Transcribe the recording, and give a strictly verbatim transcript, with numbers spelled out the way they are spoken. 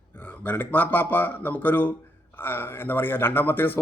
Benedict മാർപ്പാപ്പ നമുക്കൊരു ആ, എന്താ പറയുക, രണ്ടാമത്തെ.